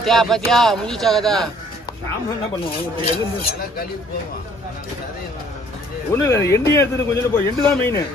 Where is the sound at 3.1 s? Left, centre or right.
Left.